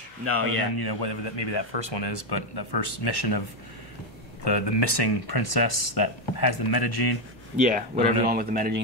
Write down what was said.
No, yeah. And, you know, whatever that maybe that first one is, but that first mission of the missing princess that has the metagene. Yeah, whatever the one with the metagene.